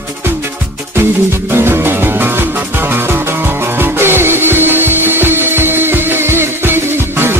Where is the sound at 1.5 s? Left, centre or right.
Right.